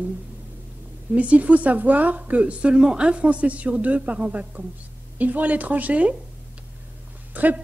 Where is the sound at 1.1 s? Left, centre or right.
Centre.